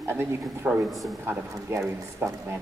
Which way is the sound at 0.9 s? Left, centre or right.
Centre.